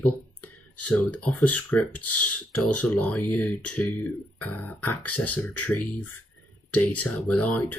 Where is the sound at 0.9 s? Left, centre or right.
Centre.